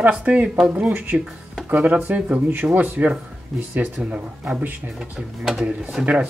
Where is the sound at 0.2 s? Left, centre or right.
Right.